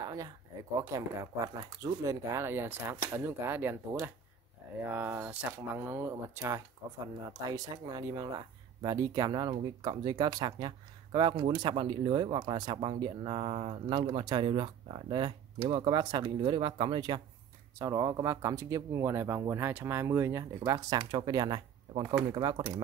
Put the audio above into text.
Nha. Đấy, có kèm cả quạt này, rút lên cái là đèn sáng, ấn xuống cái đèn tối này. Đấy, sạc bằng năng lượng mặt trời, có phần tay sách mang đi mang lại và đi kèm nó là một cái cọng dây cáp sạc nhá. Các bác muốn sạc bằng điện lưới hoặc là sạc bằng điện năng lượng mặt trời đều được. Đấy, đây, nếu mà các bác sạc điện lưới thì các bác cắm đây cho em. Sau đó các bác cắm trực tiếp nguồn này vào nguồn 220 nhá, để các bác sạc cho cái đèn này. Còn không thì các bác có thể.